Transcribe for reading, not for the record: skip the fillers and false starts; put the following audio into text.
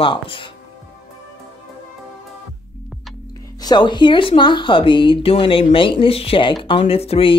Boss. So here's my hubby doing a maintenance check on the three